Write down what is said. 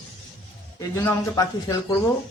এই জন্য আমাকে পাখি সেল করব।